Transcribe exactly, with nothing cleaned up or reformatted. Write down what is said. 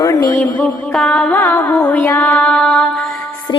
Bukka वाहूया. Shri.